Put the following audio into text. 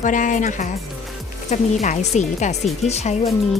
ก็ได้นะคะ จะมีหลายสีแต่สีที่ใช้วันนี้